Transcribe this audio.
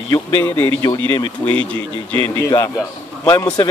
Beera eri gy'oliira emitwe egyo egy'endiga. Mwami Museveni.